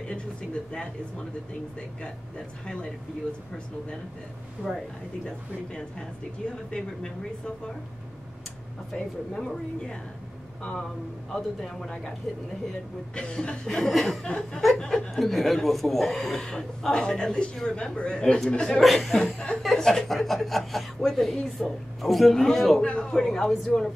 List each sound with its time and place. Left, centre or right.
0.7 s speech: centre
4.6 s speech: centre
5.2 s speech: centre
8.9 s speech: centre
13.1 s speech: centre
13.8 s a woman's voice: centre
14.2 s speech: centre
18.8 s a woman's voice: centre
22.8 s speech: centre
23.1 s speech: centre